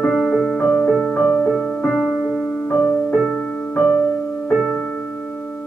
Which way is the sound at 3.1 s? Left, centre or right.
Centre.